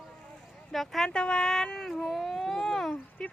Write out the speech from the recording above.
ดอกทานตะวันโห พี่